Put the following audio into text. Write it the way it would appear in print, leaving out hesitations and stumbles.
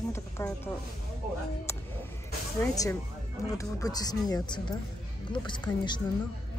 Это какая-то, знаете, вот вы будете смеяться, да? Глупость, конечно, но.